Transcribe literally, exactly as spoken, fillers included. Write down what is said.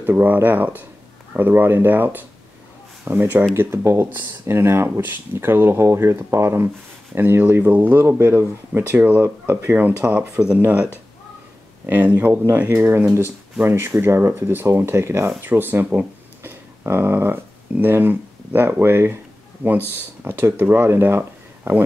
The rod out, or the rod end out. I made sure I get the bolts in and out, which you cut a little hole here at the bottom, and then you leave a little bit of material up, up here on top for the nut. And you hold the nut here and then just run your screwdriver up through this hole and take it out. It's real simple. Uh, then that way, once I took the rod end out, I went